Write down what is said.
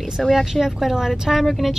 So we actually have quite a lot of time. We're gonna